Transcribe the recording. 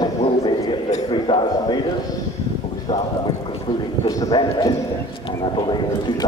It will be at the 3,000 metres. We'll be starting with concluding this event, and I believe the